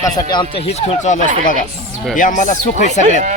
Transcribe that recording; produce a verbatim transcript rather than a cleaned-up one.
साठी आमचं हीच खेळ चालू असतो बघा. हे आम्हाला सुख आहे सगळ्यात.